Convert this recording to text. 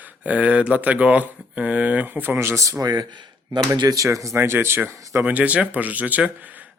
Dlatego ufam, że swoje nabędziecie, znajdziecie, zdobędziecie, pożyczycie.